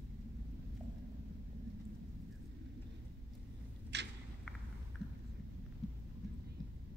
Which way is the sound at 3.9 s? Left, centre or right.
Right.